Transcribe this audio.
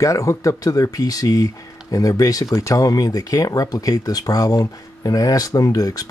Got it hooked up to their PC, and they're basically telling me they can't replicate this problem, and I asked them to explain.